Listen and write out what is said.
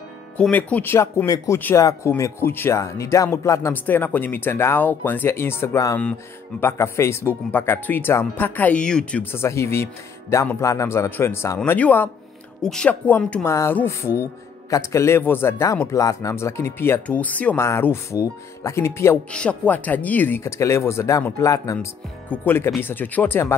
Kumekucha, kumekucha, kumekucha. Ni Diamond Platnumz tena kwenye mitandao kuanzia Instagram mpaka Facebook mpaka Twitter mpaka YouTube. Sasa hivi Diamond Platnumz ana trend sana. Unajua ukishakuwa mtu maarufu katika level za Diamond Platnumz, lakini pia tu sio maarufu, lakini pia ukishakuwa tajiri katika level za Diamond Platnumz, kiukweli kabisa chochote ambacho